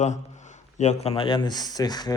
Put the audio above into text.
Як вона, я не з цих.